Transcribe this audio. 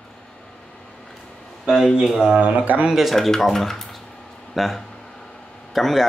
Đây như là nó cắm cái sạc dự phòng nè, nè cắm ra.